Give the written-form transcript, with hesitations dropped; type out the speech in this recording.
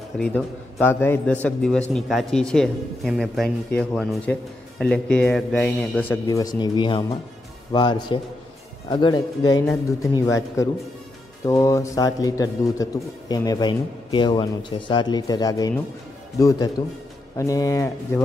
કરી દઉં તો આ ગાય 10 દિવસની કાચી છે એમ એ ભાઈનું કહેવાનું છે. એટલે કે ગાયને 10 દિવસની વિહામાં વાર છે. આગળ ગાયના દૂધની વાત કરું તો 7 લીટર દૂધ હતું એમ એ ભાઈનું કહેવાનું છે. 7 લીટર આ ગાયનું દૂધ હતું. અને.